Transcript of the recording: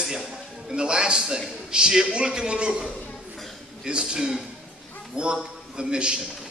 And the last thing Și ultimul lucru is to work the mission.